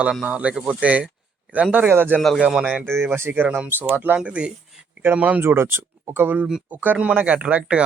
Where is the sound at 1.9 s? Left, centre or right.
Right.